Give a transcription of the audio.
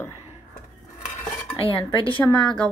Ayan, pwede siya magawa.